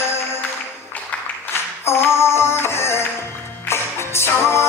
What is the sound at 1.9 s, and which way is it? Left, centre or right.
Music, left.